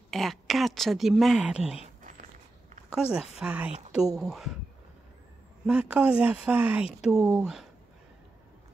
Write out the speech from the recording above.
È a caccia di merli. Cosa fai tu? Ma cosa fai tu?